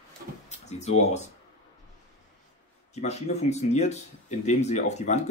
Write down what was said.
Sieht so aus. Die Maschine funktioniert, indem sie auf die Wand